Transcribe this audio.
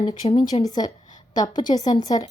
నన్ను క్షమించండి సార్, తప్పు చేశాను సార్.